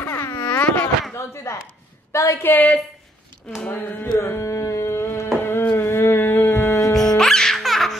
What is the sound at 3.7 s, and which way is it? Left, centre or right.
Carnatic music, left.